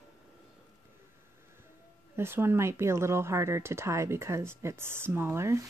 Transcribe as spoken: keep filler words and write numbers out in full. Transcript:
This one might be a little harder to tie because it's smaller.